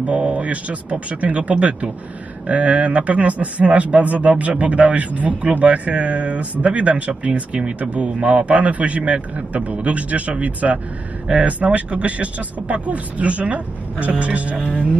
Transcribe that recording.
Bo jeszcze z poprzedniego pobytu. Na pewno znasz bardzo dobrze, bo grałeś w dwóch klubach z Dawidem Czaplińskim i to był Mała Panów Ozimek, to był Ruch Zdzieszowice. Znałeś kogoś jeszcze z chłopaków z drużyny przed przyjściem?